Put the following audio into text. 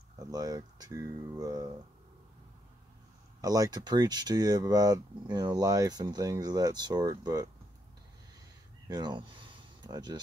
I'd like to preach to you about, you know, life and things of that sort, but, you know, I just